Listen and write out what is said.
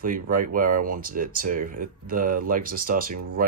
Right where I wanted it to. The legs are starting right.